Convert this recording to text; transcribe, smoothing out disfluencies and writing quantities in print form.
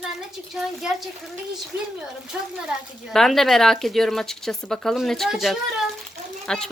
Ne çıkacağını gerçekten de hiç bilmiyorum. Çok merak ediyorum. Ben de merak ediyorum açıkçası. Bakalım ne Şimdi çıkacak. açıyorum. Aç.